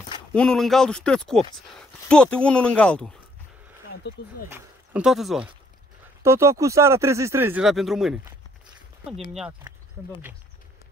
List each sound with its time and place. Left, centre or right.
0.3 s speech: centre
4.1 s speech: left
4.5 s speech: centre